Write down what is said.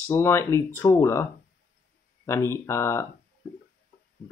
Slightly taller than the